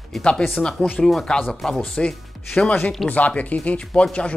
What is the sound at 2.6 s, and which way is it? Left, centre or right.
Speech, left.